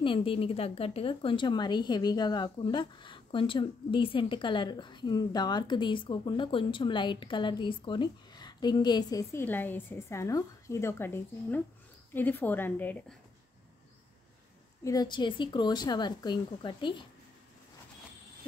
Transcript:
నేను దీనికి తగ్గట్టుగా కొంచెం మరీ హెవీగా కాకుండా కొంచెం decent colour, dark తీసుకోకుండా కొంచెం లైట్ కలర్ తీసుకొని రింగ్ వేసేసి ఇలా వేసేసాను. ఇది ఒక డిజైను, ఇది 400. ఇది వచ్చేసి క్రోషా వర్క్ ఇంకొకటి.